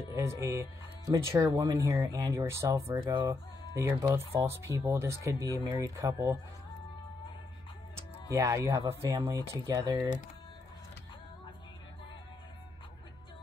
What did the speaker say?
Is a mature woman here and yourself, Virgo. That you're both false people. This could be a married couple. Yeah, you have a family together.